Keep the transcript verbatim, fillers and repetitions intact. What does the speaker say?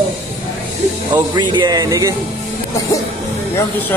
Oh, greedy ass nigga. Yeah, I'm just trying.